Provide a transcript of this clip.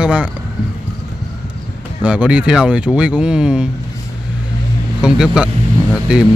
Các bạn. Rồi có đi theo thì chú ấy cũng không tiếp cận, tìm.